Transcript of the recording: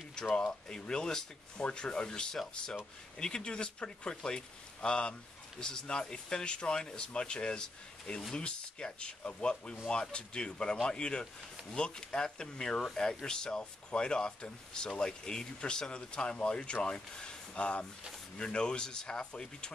Draw a realistic portrait of yourself. So, and you can do this pretty quickly. This is not a finished drawing as much as a loose sketch of what we want to do, but I want you to look at the mirror at yourself quite often, so like 80% of the time while you're drawing. Your nose is halfway between.